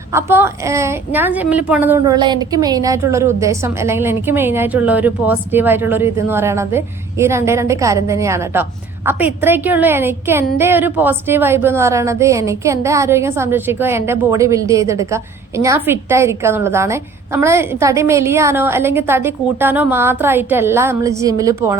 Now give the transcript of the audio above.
അപ്പോൾ ഞാൻ ജിമ്മിൽ പോണത് കൊണ്ടുള്ള എനിക്ക് മെയിനായിട്ടുള്ളൊരു ഉദ്ദേശം അല്ലെങ്കിൽ എനിക്ക് മെയിനായിട്ടുള്ള ഒരു പോസിറ്റീവായിട്ടുള്ളൊരു ഇതെന്ന് പറയണത് ഈ രണ്ടേ രണ്ട് കാര്യം തന്നെയാണ് കേട്ടോ. അപ്പോൾ ഇത്രയൊക്കെയുള്ളൂ എനിക്ക് എൻ്റെ ഒരു പോസിറ്റീവ് വൈബ് എന്ന് പറയണത്. എനിക്ക് എൻ്റെ ആരോഗ്യം സംരക്ഷിക്കുക, എൻ്റെ ബോഡി ബിൽഡ് ചെയ്തെടുക്കുക, ഞാൻ ഫിറ്റായിരിക്കുക എന്നുള്ളതാണ്. നമ്മൾ തടി മെലിയാനോ അല്ലെങ്കിൽ തടി കൂട്ടാനോ മാത്രമായിട്ടല്ല നമ്മൾ ജിമ്മിൽ പോകണത്.